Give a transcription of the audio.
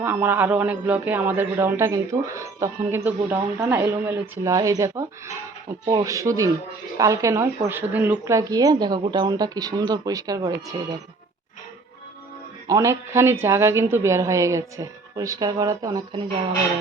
আমার আরও অনেক ব্লকে আমাদের গোডাউনটা কিন্তু তখন কিন্তু গোডাউনটা না এলোমেলো ছিল। আর এই দেখো পরশু দিন, কালকে নয় পরশু দিন লোক লাগিয়ে দেখো গোডাউনটা কি সুন্দর পরিষ্কার করেছে। দেখো অনেকখানি জায়গা কিন্তু বের হয়ে গেছে, পরিষ্কার করাতে অনেকখানি জায়গা বের।